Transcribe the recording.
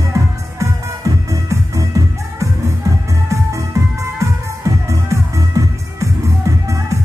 (no speech)